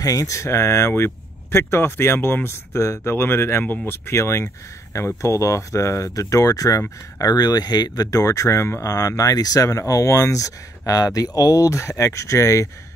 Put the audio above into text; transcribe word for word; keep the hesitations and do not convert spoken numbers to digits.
Paint, and we picked off the emblems. The, the limited emblem was peeling, and we pulled off the, the door trim. I really hate the door trim on ninety-seven oh ones. Uh, the old X J.